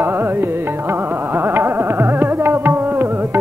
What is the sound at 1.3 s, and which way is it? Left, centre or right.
Carnatic music, right.